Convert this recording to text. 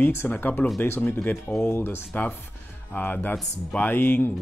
Weeks and a couple of days for me to get all the stuff that's buying.